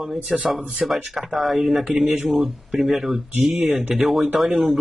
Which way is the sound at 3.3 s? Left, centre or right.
Right.